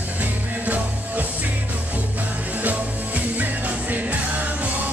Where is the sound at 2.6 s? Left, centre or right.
Right.